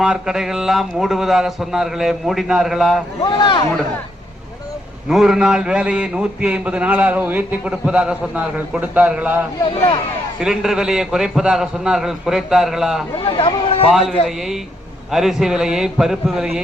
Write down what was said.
கடைகள்லாம் மூடுவதாக சொன்னார்களே, மூடினார்களா? மூடல. 100 நாள் வேலையை 150 நாளாக உயர்த்தி கொடுப்பதாக சொன்னார்கள், கொடுத்தார்களா? சிலிண்டர் விலையை குறைப்பதாக சொன்னார்கள், குறைத்தார்களா? பால் விலையை, அரிசி விலையை, பருப்பு விலையை.